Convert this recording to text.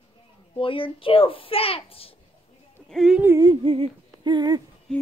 Well, you're too fat.